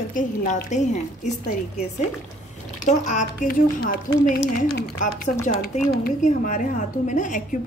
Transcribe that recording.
करके हिलाते हैं इस तरीके से, तो आपके जो हाथों में है, हम आप सब जानते ही होंगे कि हमारे हाथों में ना।